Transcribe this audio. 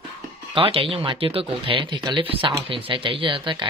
Có chỉ nhưng mà chưa có cụ thể, thì clip sau thì sẽ chỉ cho tất cả.